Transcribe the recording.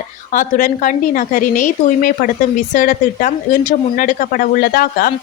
அத்துடன் கண்டி நகரினை தூய்மைப்படுத்தும் விசேட திட்டம் இன்று முன்னெடுக்கப்பட உள்ளதாக.